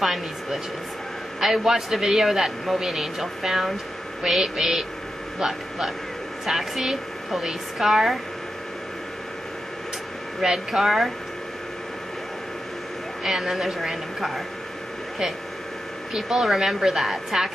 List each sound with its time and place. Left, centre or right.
0.0 s a man's voice: centre
6.4 s speech: centre
10.4 s a man's voice: centre
13.2 s speech: centre
16.1 s a man's voice: centre